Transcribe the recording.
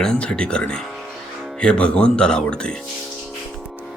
सगळ्यांसाठी करणे हे भगवंताला आवडते.